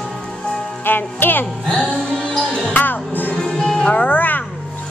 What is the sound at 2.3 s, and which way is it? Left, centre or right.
Music, centre.